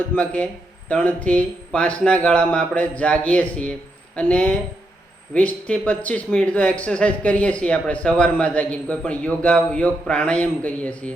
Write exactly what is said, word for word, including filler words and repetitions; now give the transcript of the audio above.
કે ત્રણથી પાંચના ગાળામાં આપણે જાગીએ છીએ અને વીસથી પચીસ મિનિટ જો એક્સરસાઇઝ કરીએ છીએ, આપણે સવારમાં જાગીને કોઈ પણ યોગા, યોગ પ્રાણાયામ કરીએ છીએ.